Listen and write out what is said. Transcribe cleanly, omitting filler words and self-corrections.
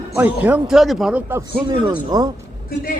아니 경찰이 바로 딱 서면은 어? 근데.